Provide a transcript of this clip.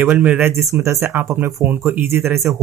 Cable मिल रहा है जिसकी मदद से आप अपने फोन को इजी तरह से।